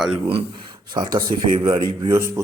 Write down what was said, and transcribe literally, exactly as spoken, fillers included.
ফাল্গুন, সাতাশে ফেব্রুয়ারি বৃহস্পতি।